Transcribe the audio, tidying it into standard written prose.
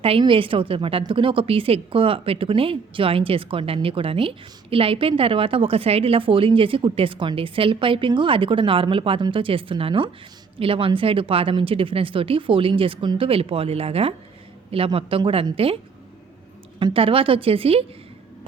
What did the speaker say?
Time waste అవుతుంది అనమాట. అందుకని ఒక పీస్ ఎక్కువ పెట్టుకుని జాయిన్ చేసుకోండి అన్నీ కూడాని. ఇలా అయిపోయిన తర్వాత ఒక సైడ్ ఇలా ఫోల్డింగ్ చేసి కుట్టేసుకోండి. సెల్ఫ్ పైపింగ్ అది కూడా నార్మల్ పాదంతో చేస్తున్నాను. ఇలా వన్ సైడ్ పాదం నుంచి డిఫరెన్స్ తోటి ఫోల్డింగ్ చేసుకుంటూ వెళ్ళిపోవాలి ఇలాగా. ఇలా మొత్తం కూడా అంతే. తర్వాత వచ్చేసి.